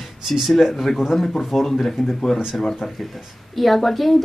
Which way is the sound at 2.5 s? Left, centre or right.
Centre.